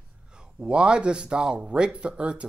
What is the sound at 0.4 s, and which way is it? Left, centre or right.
Speech, centre.